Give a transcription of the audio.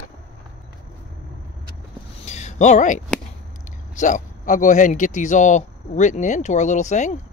All right, so I'll go ahead and get these all written into our little thing,